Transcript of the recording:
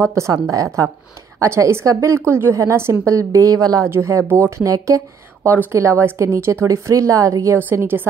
पसंद आया था। अच्छा, इसका बिल्कुल जो है ना सिंपल बे वाला जो है बोट नेक है और उसके अलावा इसके नीचे थोड़ी फ्रिल आ रही है, उससे नीचे।